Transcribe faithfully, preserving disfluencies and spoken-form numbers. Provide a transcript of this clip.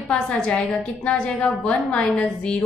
पास आ जाएगा, कितना आ जाएगा, one minus zero.